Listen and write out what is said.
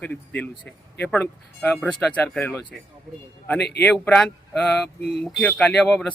કરી દીધેલું છે, એ પણ ભ્રષ્ટાચાર કરેલો છે. અને એ ઉપરાંત મુખ્ય કાલિયાવાવ.